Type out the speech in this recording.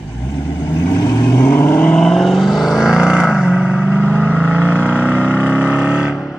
(no speech)